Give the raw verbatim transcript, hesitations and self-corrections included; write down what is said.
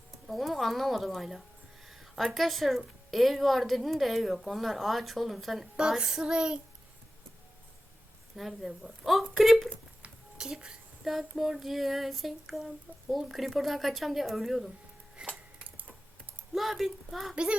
Onu anlamadım hala. Arkadaşlar, ev var dedim de ev yok. Onlar ağaç oğlum. Sen Bak ağaç şuraya. Nerede bu? Oh, creeper. Creeper. That more. Oğlum, creeper'dan kaçacağım diye ölüyordum. La bin la. Bizim.